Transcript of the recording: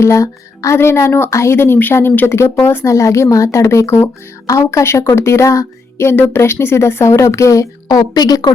ಇಲ್ಲ, ಆದರೆ ನಾನು 5 ನಿಮಿಷ ನಿಮ್ಮ ಜೊತೆಗೆ ಪರ್ಸ್ನಲ್ ಆಗಿ ಮಾತಾಡಬೇಕು, ಅವಕಾಶ ಕೊಡ್ತೀರಾ ಎಂದು ಪ್ರಶ್ನಿಸಿದ ಸೌರಭ್ಗೆ ಒಪ್ಪಿಗೆ.